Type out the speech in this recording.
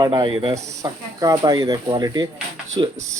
ಆಗಿದೆ, ಸಖತ್ತಾಗಿದೆ ಕ್ವಾಲಿಟಿ.